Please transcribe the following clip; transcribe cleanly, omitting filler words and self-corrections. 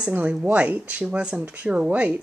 White. She wasn't pure white.